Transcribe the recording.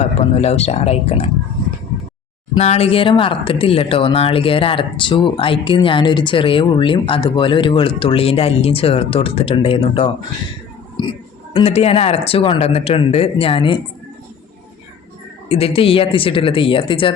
കുഴപ്പമൊന്നുമില്ല, ഉഷാറായിക്കണ്. നാളികേരം വറുത്തിട്ടില്ല കേട്ടോ. നാളികേരം അരച്ചു. അതിക്ക് ഞാനൊരു ചെറിയ ഉള്ളിയും അതുപോലെ ഒരു വെളുത്തുള്ളീന്റെ അല്ലിയും ചേർത്ത് കൊടുത്തിട്ടുണ്ടായിരുന്നു കേട്ടോ. എന്നിട്ട് ഞാൻ അരച്ചു കൊണ്ടുവന്നിട്ടുണ്ട്. ഞാൻ ഇതിൽ തീ കത്തിച്ചിട്ടില്ല. തീ കത്തിച്ചാൽ.